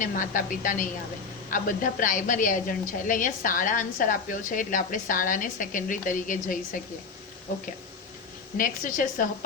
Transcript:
માતા પિતા નહીં આવે. આ બધા પ્રાઇમરી એજન્ટ છે, એટલે અહીંયા શાળા આન્સર આપ્યો છે, એટલે આપણે શાળાને સેકન્ડરી તરીકે જઈ શકીએ. ઓકે, નેક્સ્ટ છે.